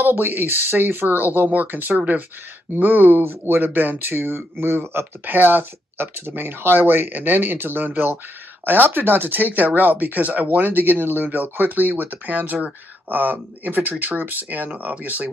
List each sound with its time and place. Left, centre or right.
0.0 s speech: right
5.2 s speech: right